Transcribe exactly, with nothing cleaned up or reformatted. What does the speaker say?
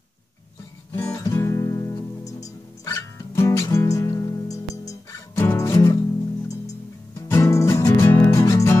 (no speech)